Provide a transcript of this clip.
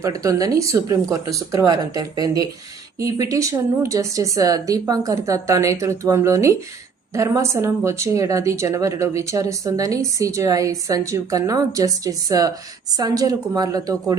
చేపడుతోందని supreme court శుక్రవారం తెలిపింది. ఈ పిటిషన్ను జస్టిస్ దీపాంకర్ దత్తా నేతృత్వంలోని ధర్మాసనం వచ్చే ఏడాది జనవరిలో విచారిస్తుందని సీజేఐ సంజీవ్ ఖన్నా, జస్టిస్ సంజయ్ కుమార్లతో కూడిన